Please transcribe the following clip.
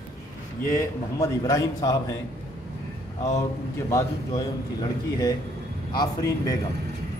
ये मोहम्मद इब्राहिम साहब हैं और उनके बाजू जो है उनकी लड़की है आफरीन बेगम।